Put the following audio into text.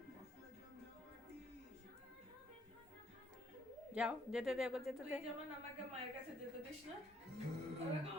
যাও, যেতে দে ওকে, যেতে দে। তুই যেমন আমাকে মায়ের কাছে যেতে দিস না, ওরকম।